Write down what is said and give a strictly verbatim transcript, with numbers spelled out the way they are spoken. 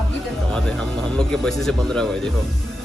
कमाते हम हम लोग के पैसे से बन रहा है भाई, देखो।